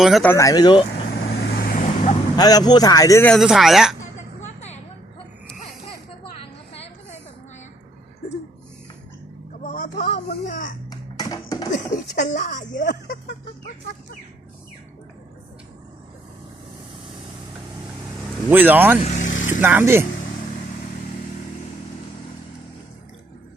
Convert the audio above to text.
นเขาตอนไหนไม่รู้ ให้เราผู้ถ่ายดิเนี่ยเราถ่ายแล้ว แต่คือว่าแสงมันแสงสว่างอะแป๊บก็เลยแบบไงอะ ก็บอกว่าพ่อมึงอะ ฉลาดเยอะ อุ้ยร้อน ชุบน้ำดิ